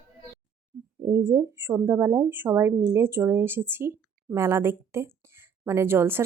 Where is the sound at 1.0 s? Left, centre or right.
Right.